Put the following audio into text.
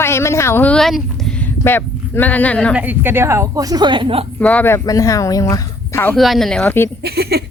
ไปให้มันเห่าเฮือน แบบมันอันนั้นเนาะ อีกกระเดียวหาคนหน่อยเนาะ บ่แบบมันเห่ายังวะเผาเฮือนนั่นแหละว่าพิษ